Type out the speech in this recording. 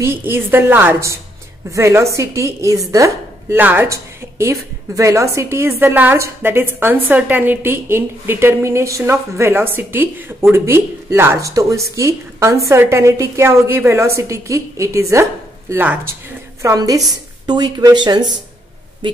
V is the large, velocity is the large. If velocity is the large, that is uncertainty in determination of velocity would be large. तो उसकी uncertainty क्या होगी velocity की? It is a large. From these two equations we